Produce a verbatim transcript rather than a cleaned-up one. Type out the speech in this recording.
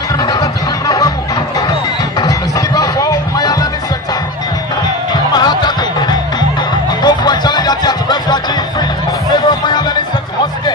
The skipper for Maya Learning Center. Go for a challenge at the referee free in favor of Maya Learning Center once again.